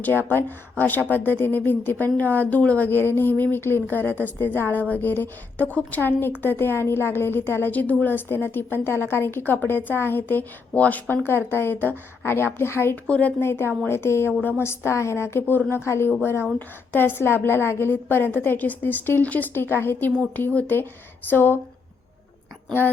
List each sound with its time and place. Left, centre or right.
0.0 s a woman's voice: left
11.1 s a woman's voice: left
13.1 s speech: centre
13.4 s a woman's voice: left